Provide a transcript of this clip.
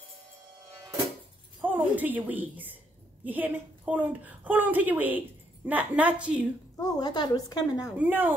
Hold on to your wigs. You hear me? Hold on to your wigs. Not you. Oh, I thought it was coming out. No.